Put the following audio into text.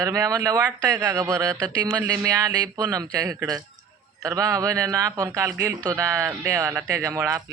तर मी म्हणलं वाटतंय का गं बरं? तर ती म्हणली मी आले पूनमच्या इकडं. तर भावा बहिणींना आपण काल गेलतो ना देवाला, त्याच्यामुळं आपल्या.